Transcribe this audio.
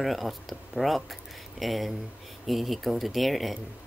Of the block, and you need to go to there and